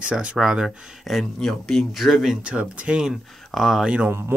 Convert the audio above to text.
Success rather, and being driven to obtain